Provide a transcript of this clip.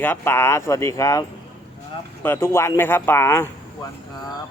ครับป๋าสวัสดีครับ ครับ เปิดทุกวันไหมครับป๋า ทุกวันครับ